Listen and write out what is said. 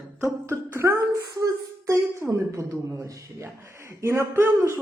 Тобто трансвестит, вони подумали, що я. І напевно, що.